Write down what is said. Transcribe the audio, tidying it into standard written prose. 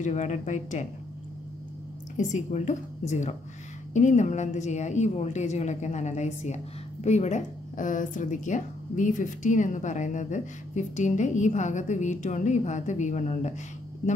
Divided by 10 is equal to 0. ഇനി നമ്മളെന്ത് ചെയ്യുക? ഈ വോൾട്ടേജുകളൊക്കെ ഒന്ന് അനലൈസ് ചെയ്യുക. അപ്പോൾ ഇവിടെ ശ്രദ്ധിക്കുക, V15 എന്ന് പറയുന്നത് 15-ന്റെ ഈ ഭാഗത്ത് V2 ഉണ്ട്, ഈ ഭാഗത്ത് V1 ഉണ്ട്.